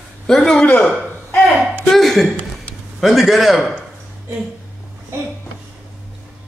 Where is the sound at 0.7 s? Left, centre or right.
Left.